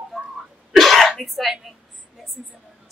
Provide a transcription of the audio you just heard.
Next time and next season.